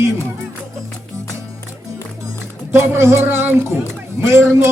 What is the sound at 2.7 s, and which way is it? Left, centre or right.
Music, right.